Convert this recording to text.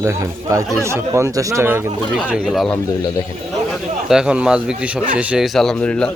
দেখেন 3550 টাকা কিন্তু বিক্রি হয়ে গেল আলহামদুলিল্লাহ। দেখেন তো এখন মাছ বিক্রি সব শেষ হয়ে গেছে আলহামদুলিল্লাহ।